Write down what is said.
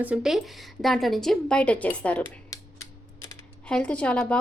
ఉంటే దాంట్లో నుంచి బయట వచ్చేస్తారు. హెల్త్ చాలా బాగా.